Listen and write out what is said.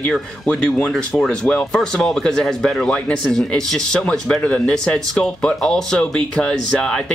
Would do wonders for it as well. First of all, because it has better likeness and it's just so much better than this head sculpt, but also because I think